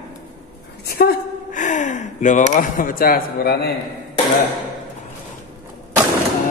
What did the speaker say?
Udah apa-apa, pecah sepurane. Ya.